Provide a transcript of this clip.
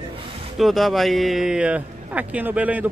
Da Bahia, aqui no Belém do